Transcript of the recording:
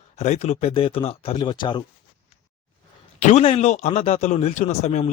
రైతులు పెద్ద ఎత్తున తరలివచ్చారు. క్యూ లైన్లో అన్నదాతలు నిల్చున్న సమయంలో.